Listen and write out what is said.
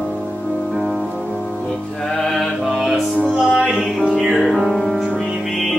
Look at us lying here, dreaming.